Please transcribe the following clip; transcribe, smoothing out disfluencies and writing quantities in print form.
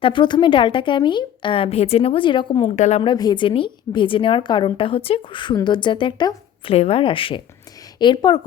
তা প্রথমে ডালটাকে আমি ভেজে নেবো, যেরকম মুগ ডাল আমরা ভেজে নিই। ভেজে নেওয়ার কারণটা হচ্ছে খুব সুন্দর যাতে একটা ফ্লেভার আসে। এরপর।